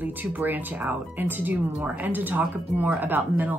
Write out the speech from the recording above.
To branch out and to do more and to talk more about mental